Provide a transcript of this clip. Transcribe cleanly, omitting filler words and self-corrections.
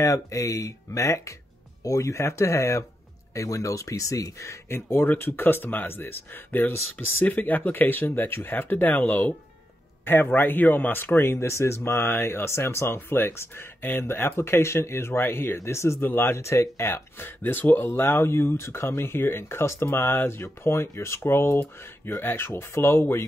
Have a Mac or you have to have a Windows PC in order to customize this. There's a specific application that you have to download. I have right here on my screen, this is my Samsung Flex, and the application is right here. This is the Logitech app. This will allow you to come in here and customize your point, your scroll, your actual flow, where you